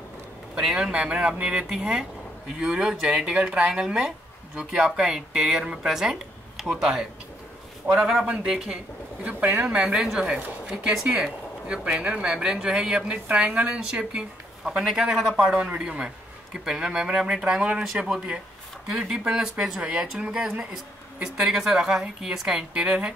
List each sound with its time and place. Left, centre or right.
0.6 s a man's voice: centre
0.9 s speech: centre
9.2 s speech: right